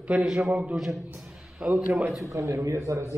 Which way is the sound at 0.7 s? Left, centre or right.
Centre.